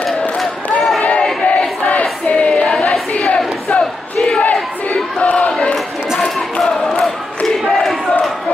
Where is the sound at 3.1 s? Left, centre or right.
Left.